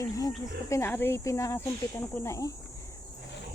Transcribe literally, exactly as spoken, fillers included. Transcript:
Eh, Diyos ko, pinaari, pinasumpitan ko na eh.